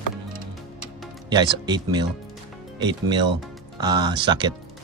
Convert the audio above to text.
Yeah, it's 8 mil. 8 mil socket.